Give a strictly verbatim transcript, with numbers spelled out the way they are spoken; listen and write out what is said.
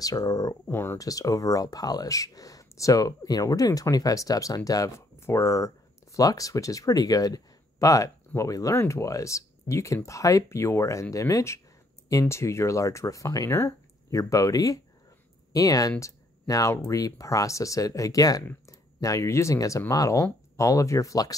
Or, or just overall polish. So, you know, we're doing twenty-five steps on dev for Flux, which is pretty good. But what we learned was you can pipe your end image into your large refiner, your Bode, and now reprocess it again. Now you're using as a model all of your Flux.